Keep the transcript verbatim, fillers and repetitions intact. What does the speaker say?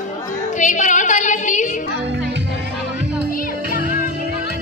तो एक बार और तालियां प्लीज।